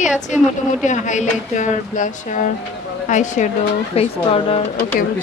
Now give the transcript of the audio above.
আছে মোটামুটি highlighter, blusher, eyeshadow, face powder. Okay.